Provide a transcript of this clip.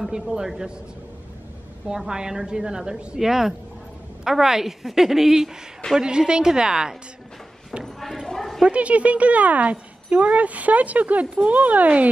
People are just more high energy than others. Yeah. All right, Finny, what did you think of that? What did you think of that? You are such a good boy.